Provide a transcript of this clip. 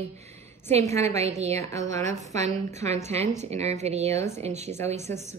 Same kind of idea, a lot of fun content in our videos, and she's always so